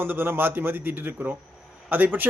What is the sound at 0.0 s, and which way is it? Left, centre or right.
A man's voice, right.